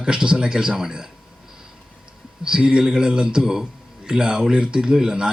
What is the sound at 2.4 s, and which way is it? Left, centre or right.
A man's voice, right.